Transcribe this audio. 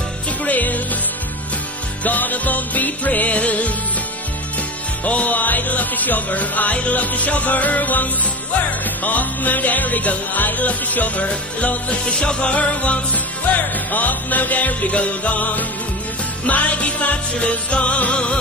To graze. God above be praised. Oh, I'd love to shove her, I'd love to shove her once. Where? Off Mount Errigal, I'd love to shove her, love to shove her once. Where? Off Mount Errigal gone. Maggie Thatcher is gone.